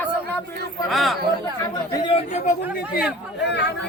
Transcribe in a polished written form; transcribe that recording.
हा, बीडीओ ते बघून घेतील.